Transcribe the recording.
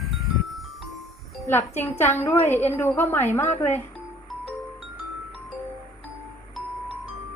หลับจริงจังด้วย เอ็นดูข้าวใหม่มากเลย